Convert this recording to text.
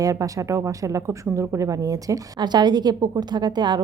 আর বাসাটাও মাশাআল্লাহ খুব সুন্দর করে বানিয়েছে। আর চারিদিকে পুকুর থাকাতে আরো।